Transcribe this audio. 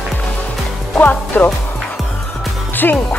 4, 5.